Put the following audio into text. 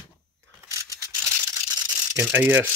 In AS.